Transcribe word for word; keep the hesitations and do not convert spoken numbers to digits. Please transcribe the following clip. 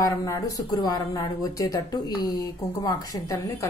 వారం నాడు, శుక్రవారం నాడు వచ్చేటట్టు ఈ కుంకుమ అక్షింతల్ని.